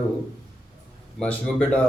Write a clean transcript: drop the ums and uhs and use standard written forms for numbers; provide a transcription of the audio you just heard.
మా శివంపేట.